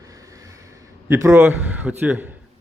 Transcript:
І про оці.